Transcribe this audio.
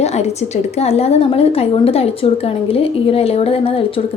അരിച്ചിട്ടെടുക്കുക. അല്ലാതെ നമ്മൾ കൈകൊണ്ട് തളിച്ചു കൊടുക്കുകയാണെങ്കിൽ ഈ ഒരു ഇലയോടെ തന്നെ തളിച്ചു കൊടുക്കുന്ന.